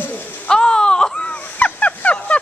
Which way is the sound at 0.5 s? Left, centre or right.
Centre.